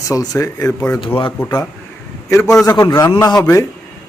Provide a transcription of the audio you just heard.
চলছে, এরপরে ধোয়া কোটা, এরপরে যখন রান্না হবে।